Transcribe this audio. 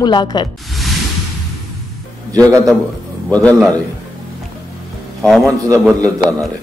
मुलाखत. जग आता बदलणार आहे, हवामान सुद्धा बदलत जाणार आहे.